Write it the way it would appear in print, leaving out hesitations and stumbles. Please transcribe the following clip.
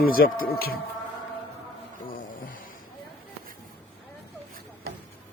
Almayacaktım ki.